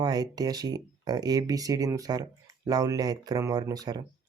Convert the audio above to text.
आहेत ते अशी ABCD नुसार लावलेले आहेत, क्रमवारीनुसार.